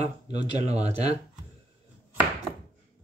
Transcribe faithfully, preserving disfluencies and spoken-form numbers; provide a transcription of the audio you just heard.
Le ho già lavate, eh.